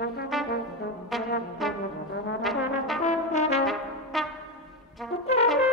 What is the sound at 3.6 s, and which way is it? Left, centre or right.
Brass instrument, centre.